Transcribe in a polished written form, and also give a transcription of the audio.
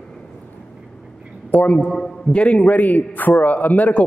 Or I'm getting ready for a medical